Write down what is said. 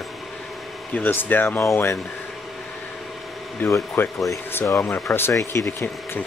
Give this demo and do it quickly. So I'm going to press any key to continue.